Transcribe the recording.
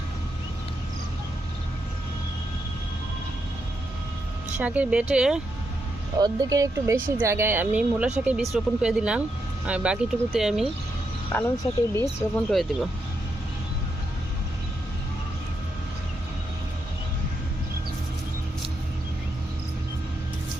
শাকের বেটে অর্ধেকের একটু বেশি জায়গায় আমি মূলা শাকের বীজ রোপণ করে দিলাম, আর বাকিটুকুতে আমি পালং শাকের বীজ রোপণ করে দিব।